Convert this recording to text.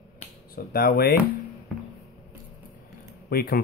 So that way we can.